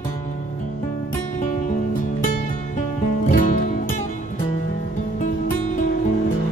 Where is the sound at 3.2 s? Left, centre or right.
Left.